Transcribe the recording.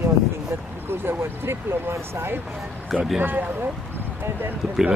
Because there were triple on one side, Guardian the other, and then to prevent.